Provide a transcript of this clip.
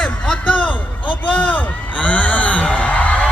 มออโต้โอโบ อ่า